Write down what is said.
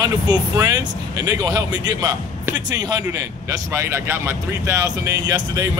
Wonderful friends, and they gonna help me get my 1,500 in. That's right, I got my 3,000 in yesterday.